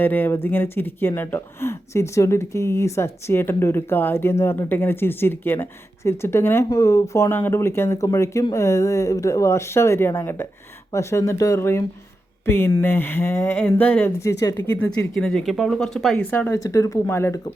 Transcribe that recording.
രേവതി ഇങ്ങനെ ചിരിക്കുകയാണ് കേട്ടോ. ചിരിച്ചുകൊണ്ടിരിക്കുക, ഈ സച്ചിയേട്ടന്റെ ഒരു കാര്യം എന്ന് പറഞ്ഞിട്ട് ഇങ്ങനെ ചിരിച്ചിരിക്കുകയാണ്. ചിരിച്ചിട്ട് ഇങ്ങനെ ഫോൺ അങ്ങോട്ട് വിളിക്കാൻ നിൽക്കുമ്പോഴേക്കും വർഷ വരികയാണ് അങ്ങോട്ട്. വർഷ എന്നിട്ട് പറയും, പിന്നെ എന്താ രേവതി ചേച്ചി ഒറ്റയ്ക്ക് ഇരുന്ന് ചിരിക്കുന്നത് ചോദിക്കും. അപ്പോൾ അവൾ കുറച്ച് പൈസ അവിടെ വെച്ചിട്ടൊരു പൂമാല എടുക്കും.